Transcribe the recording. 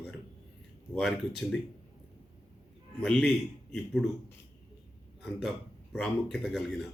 గారు వారికి వచ్చింది. మళ్ళీ ఇప్పుడు అంత ప్రాముఖ్యత కలిగిన.